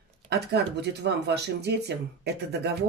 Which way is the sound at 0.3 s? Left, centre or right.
Right.